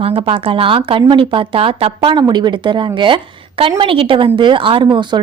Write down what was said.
வாங்க பார்க்கலாம். கண்மணி பார்த்தா தப்பான முடிவு எடுத்துறாங்க. கண்மணி கிட்ட வந்து ஆறுமுகம்.